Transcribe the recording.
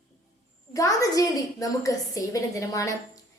ഗാന്ധി ജയന്തി നമുക്ക് സേവന ദിനമാണ്.